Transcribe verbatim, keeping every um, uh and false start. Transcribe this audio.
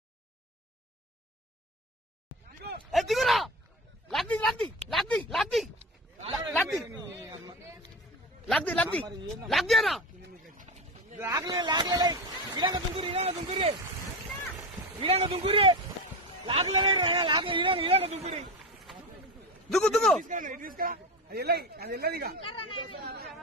ఏ దిగురా, లాగ్ది లాగ్ది లాగ్ది లాగ్ది లాగ్ది లాగ్ది లాగ్ది లాగ్ది అన్నా. లాగలే లాగలే, ఇడంగ దుంకురి ఇడంగ దుంకురి ఇడంగ దుంకురి లాగలే లాగలే ఇడంగ ఇడంగ దుంకురి. దుగ్గు దుగ్గు. తీసుకురా తీసుకురా. అది వెళ్ళ అది వెళ్ళదు ఇక.